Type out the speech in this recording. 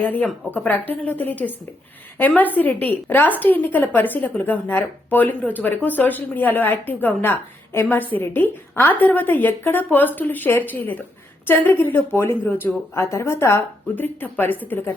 కార్యాలయం ఒక ప్రకటనలో తెలియజేసింది. ఎంఆర్సీ రెడ్డి రాష్ట్ర ఎన్నికల పరిశీలకులుగా ఉన్నారు. పోలింగ్ రోజు వరకు సోషల్ మీడియాలో యాక్టివ్ గా ఉన్న ఎంఆర్సీ రెడ్డి ఆ తర్వాత ఎక్కడా పోస్టులు షేర్ చేయలేదు. చంద్రగిరిలో పోలింగ్ రోజు ఆ తర్వాత ఉద్రిక్త పరిస్థితులు.